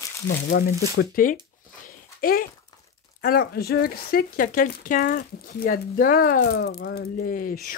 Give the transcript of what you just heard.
Bon, on va mettre de côté. Et alors, je sais qu'il y a quelqu'un qui adore les choux.